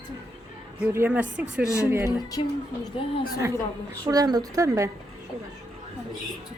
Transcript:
Yürüyemezsin, sürünür yerine. Şimdi kim burada? Ha, Songül abla. Buradan da tutarım ben. Şuradan.